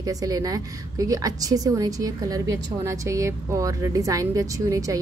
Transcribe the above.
से लेना है, क्योंकि अच्छे से होने चाहिए, कलर भी अच्छा होना चाहिए और डिज़ाइन भी अच्छी होनी चाहिए।